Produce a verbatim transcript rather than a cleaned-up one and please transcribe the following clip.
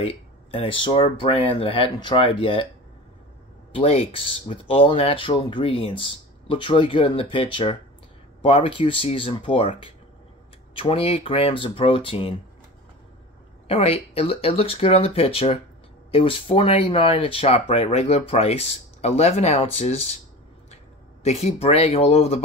And I saw a brand that I hadn't tried yet, Blake's, with all natural ingredients. Looks really good in the picture. Barbecue seasoned pork. twenty-eight grams of protein. All right, it, it looks good on the picture. It was four ninety-nine at ShopRite, regular price. eleven ounces. They keep bragging all over the